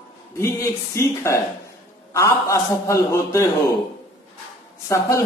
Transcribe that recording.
भी एक सीख है। आप असफल होते हो, सफल।